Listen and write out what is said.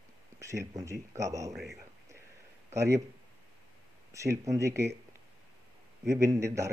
पूंजी का अभाव रहेगा। कार्यशील पूंजी के विभिन्न निर्धारक।